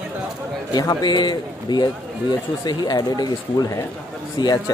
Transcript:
यहाँ पे BHU से ही एडेड एक स्कूल है, CHS।